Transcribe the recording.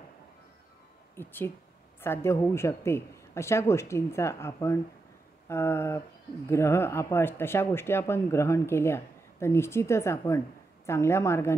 इच्छित साध्य होऊ शकते. अशा गोष्टींचा आपण तशा गोष्टी आपण ग्रहण केल्या तर निश्चितच आपण चांगल्या मार्गाने.